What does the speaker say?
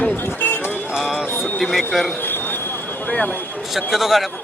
सुट्टी मेकर शक्यतो गाड्या.